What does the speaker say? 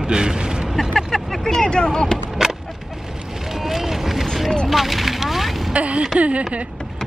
Dude. Look at the dog. It's mountain high.